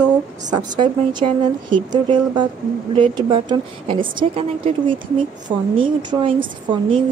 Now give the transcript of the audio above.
So subscribe my channel, hit the red button and stay connected with me for new drawings, for new